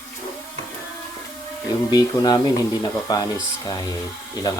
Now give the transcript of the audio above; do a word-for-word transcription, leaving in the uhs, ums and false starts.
Yung biko namin hindi napapanis kahit ilang.